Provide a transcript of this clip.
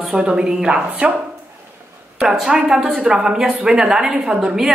Al solito vi ringrazio. Allora, ciao, intanto siete una famiglia stupenda. Daniel mi fa dormire.